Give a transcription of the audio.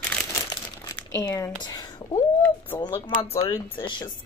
And, ooh, don't look at my dirty dishes.